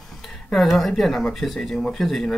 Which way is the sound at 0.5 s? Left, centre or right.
Centre.